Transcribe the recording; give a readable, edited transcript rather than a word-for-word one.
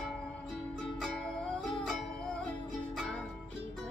आंखें।